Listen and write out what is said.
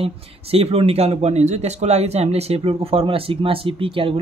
Safe load निकाल्नु पर्ने हुन्छ। त्यसको लागि चाहिँ हामीले safe लोडको formula sigma CP calculate.